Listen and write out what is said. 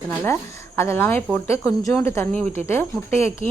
அதெல்லாமே போட்டு கொஞ்சோண்டு தண்ணி விட்டுட்டு முட்டையை.